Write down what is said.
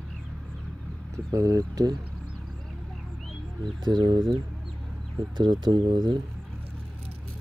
118, 120, 129.